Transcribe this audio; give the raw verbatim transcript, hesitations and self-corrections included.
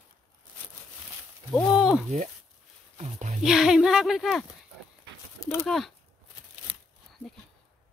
โอ้ เยอะ ใหญ่มากเลยค่ะ ดูค่ะ นี่ค่ะ